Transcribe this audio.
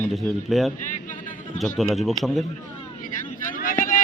দেশের প্লেয়ার জগদলা যুবক সংঘের।